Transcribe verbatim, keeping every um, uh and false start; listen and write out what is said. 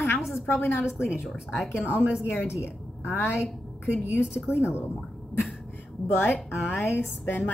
House is probably not as clean as yours. I can almost guarantee it. I could use to clean a little more, but I spend my